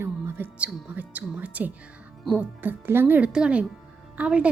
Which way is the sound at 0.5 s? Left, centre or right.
Right.